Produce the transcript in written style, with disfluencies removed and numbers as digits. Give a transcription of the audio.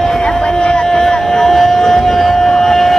Después.